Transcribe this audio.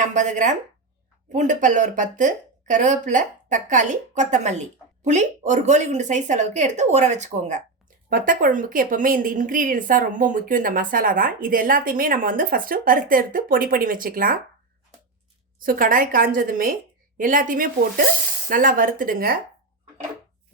50 gram பூண்டு பல் ஒரு 10, கருவேப்பிலை, தக்காளி, கொத்தமல்லி, புளி ஒரு கோலி குண்டு சைஸ் அளவுக்கு எடுத்து ஊற வச்சுக்கோங்க. வத்த குழம்புக்கு எப்போவுமே இந்த இன்க்ரீடியன்ஸ் தான் ரொம்ப முக்கியம். இந்த மசாலா தான். இது எல்லாத்தையுமே நம்ம வந்து ஃபஸ்ட்டு வறுத்து எடுத்து பொடி பண்ணி வச்சுக்கலாம். ஸோ கடாய் காஞ்சதுமே எல்லாத்தையுமே போட்டு நல்லா வறுத்துடுங்க.